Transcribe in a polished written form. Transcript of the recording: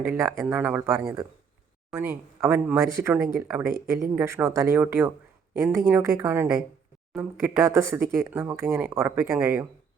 കണ്ടില്ല എന്നാണ് അവൾ പറഞ്ഞത്. മോനെ, അവൻ മരിച്ചിട്ടുണ്ടെങ്കിൽ അവിടെ എല്ലിൻ കഷ്ണമോ തലയോട്ടിയോ എന്തെങ്കിലുമൊക്കെ കാണണ്ടേ? ഒന്നും കിട്ടാത്ത സ്ഥിതിക്ക് നമുക്കെങ്ങനെ ഉറപ്പിക്കാൻ കഴിയും?